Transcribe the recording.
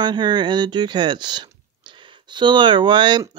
On her and the Dukettes. Solar, why?